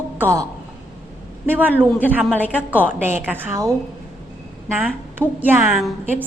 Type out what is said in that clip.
เกาะ ไม่ว่าลุงจะทำอะไรก็เกาะแดกกับเขา นะ ทุกอย่าง